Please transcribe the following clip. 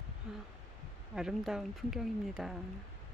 아름다운 풍경입니다.